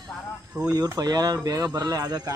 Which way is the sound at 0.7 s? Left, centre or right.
Right.